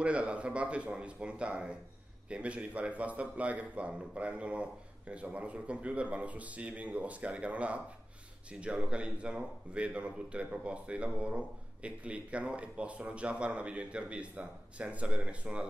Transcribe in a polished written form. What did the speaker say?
Dall'altra parte ci sono gli spontanei, che invece di fare il fast apply che fanno? Prendono, che ne so, vanno sul computer, vanno su Civing o scaricano l'app, si geolocalizzano, vedono tutte le proposte di lavoro e cliccano e possono già fare una videointervista senza avere nessuno.